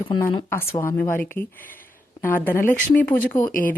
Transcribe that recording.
ఆ స్వామివారికి నా ధనలక్ష్మి పూజకు ఏ